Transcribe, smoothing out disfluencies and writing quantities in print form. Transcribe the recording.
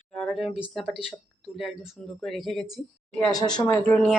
তার আগে আমি বিছনাপাটি সব তুলে একদম সুন্দর করে রেখে গেছি। আসার সময় এগুলো নিয়ে।